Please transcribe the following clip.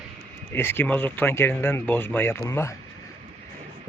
Eski mazot tankerinden bozma yapılma.